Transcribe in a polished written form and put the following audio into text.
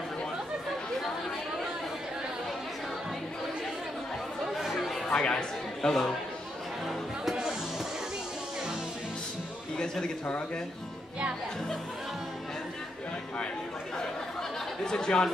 Hi guys. Hello. Can you guys hear the guitar okay? Yeah. All right. This is a John.